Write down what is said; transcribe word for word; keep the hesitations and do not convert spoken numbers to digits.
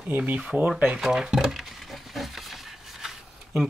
A B four type of. In